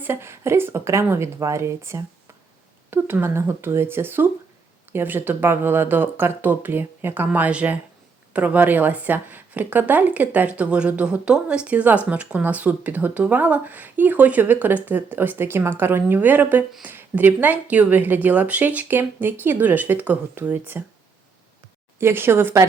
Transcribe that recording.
Рис окремо відварюється. Тут у мене готується суп. Я вже додала до картоплі, яка майже проварилася, фрикадельки, теж довожу до готовності, засмажку на суп підготувала і хочу використати ось такі макаронні вироби, дрібненькі у вигляді лапшички, які дуже швидко готуються. Якщо ви вперше